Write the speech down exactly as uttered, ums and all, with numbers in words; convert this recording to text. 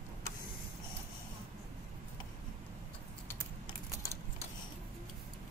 (no speech)